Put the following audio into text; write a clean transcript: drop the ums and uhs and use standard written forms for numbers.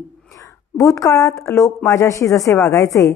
भूतकाळात लोक माझ्याशी जसे वागायचे.